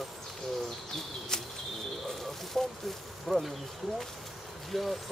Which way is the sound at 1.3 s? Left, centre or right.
Centre.